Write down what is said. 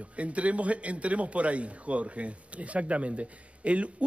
Entremos por ahí, Jorge. Exactamente. El